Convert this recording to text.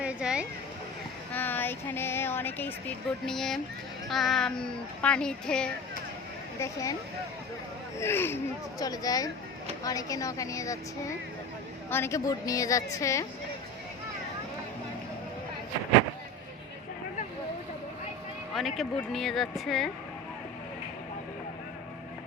হয়ে যায়। এখানে অনেকে স্পিড বোট নিয়ে পানিতে দেখেন চলে যায়, অনেকে নৌকা নিয়ে যাচ্ছে, অনেকে বোট নিয়ে যাচ্ছে। অনেকে বোট নিয়ে যাচ্ছে।